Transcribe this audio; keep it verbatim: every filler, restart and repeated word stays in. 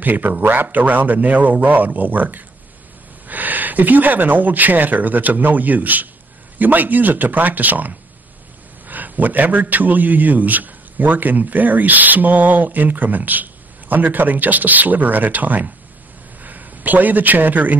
Paper wrapped around a narrow rod will work. If you have an old chanter that's of no use, you might use it to practice on. Whatever tool you use, work in very small increments, undercutting just a sliver at a time. Play the chanter in